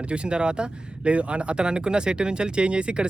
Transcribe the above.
చూసిన తర్వాత లేదు అతను అనుకున్న సెట్ నుంచి చేంజ్ చేసి ఇక్కడ.